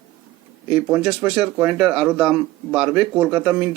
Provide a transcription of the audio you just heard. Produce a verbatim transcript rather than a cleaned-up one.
এই পঞ্চাশ পয়সার কয়েনটার আরও দাম বাড়বে। কলকাতা মিন্ট।